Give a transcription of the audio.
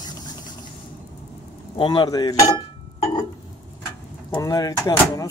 Onlar da eriyecek. Onlar eridikten sonra